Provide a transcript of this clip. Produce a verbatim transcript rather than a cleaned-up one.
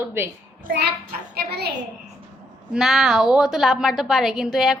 উঠবে। না, ও তো লাফ মারতে পারে, কিন্তু এখন।